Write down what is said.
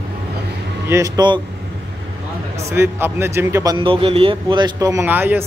ये स्टॉक सिर्फ अपने जिम के बंदों के लिए पूरा स्टॉक मंगाया। ये।